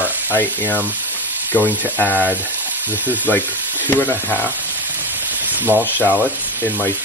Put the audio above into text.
I am going to add, this is like 2.5 small shallots in my